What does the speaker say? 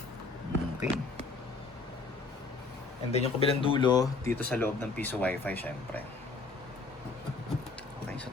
Okay. And then yung kabilang dulo, dito sa loob ng piso wifi syempre. Okay, so